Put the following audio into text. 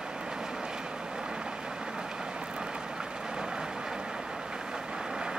(no speech)